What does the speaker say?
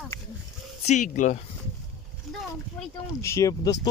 Țiglă. Da, uite unde. Și e destul.